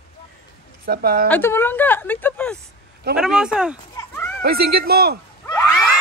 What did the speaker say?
Isa pa. Ay, tumulong ka. Nagtapas. Para mo sa. Hoy, singgit mo!